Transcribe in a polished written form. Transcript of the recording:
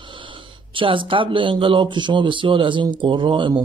چه از قبل انقلاب که شما بسیار از این قراء.